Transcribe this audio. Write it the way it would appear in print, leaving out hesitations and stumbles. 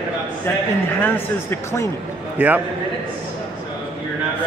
That enhances the cleaning. Yep.